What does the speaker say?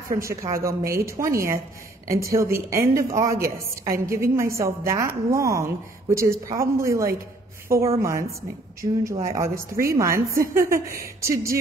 From Chicago, May 20th until the end of August. I'm giving myself that long, which is probably like 4 months, June, July, August, 3 months to do.